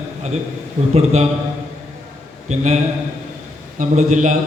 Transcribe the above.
അത് ഉൾപ്പെടുത്താം. പിന്നെ നമ്മുടെ ജില്ലാ.